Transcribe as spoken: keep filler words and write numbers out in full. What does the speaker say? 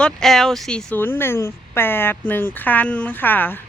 รถ L สี่ศูนย์หนึ่งแปด หนึ่งคันค่ะ